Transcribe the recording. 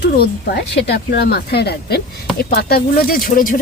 রোদ পায়, সেটা আপনারা মাথায় রাখবেন। এই পাতাগুলো যে ঝরে ঝরে